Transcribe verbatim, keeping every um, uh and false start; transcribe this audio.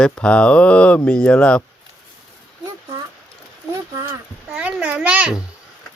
ผาเออมียาลา นี่ผานี่ผานั่นน่ะแม่ อืม.